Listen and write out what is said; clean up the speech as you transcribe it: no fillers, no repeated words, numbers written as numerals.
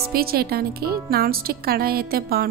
Recipe చేయడానికి non stick కడాయి అయితే బాగుంటుంది.